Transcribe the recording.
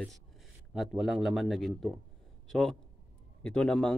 At walang laman na ginto. So, ito namang